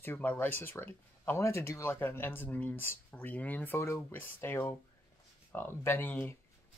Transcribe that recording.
My rice is ready. I wanted to do like an Ends and Means reunion photo with Theo, Benny,